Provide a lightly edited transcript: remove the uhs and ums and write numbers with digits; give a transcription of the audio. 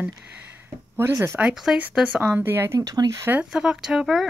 What is this? I placed this on the, I think, 25th of October.